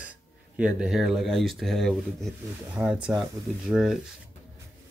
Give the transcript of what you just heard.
He had the hair like I used to have with the high top, with the dreads.